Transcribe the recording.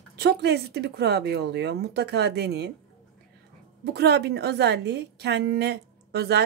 Çok lezzetli bir kurabiye oluyor. Mutlaka deneyin. Bu kurabiyenin özelliği kendine özel.